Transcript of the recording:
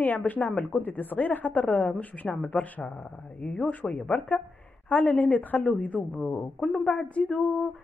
يعني باش نعمل quantité صغيرة خاطر مش باش نعمل برشا يويو، شوية بركة. هلا لهنا تخلوه يذوب كله، من بعد تزيدوا.